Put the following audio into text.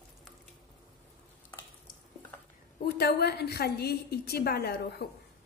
وتوا نخليه يطيب على روحه.